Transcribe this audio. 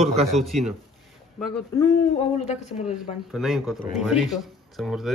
Ca să o țină. Bagă. Nu, aoleu, dacă se murdăresc banii. Păi n-ai încotro, mă riști. Să murdărești.